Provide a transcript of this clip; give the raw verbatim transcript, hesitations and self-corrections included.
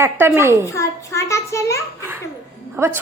একটা মেয়ে। ছ- ছটা ছেলে, একটা মেয়ে। আবার।